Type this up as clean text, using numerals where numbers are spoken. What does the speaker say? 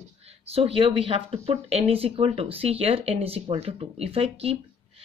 So here we have to put n is equal to, see here n is equal to 2. If I keep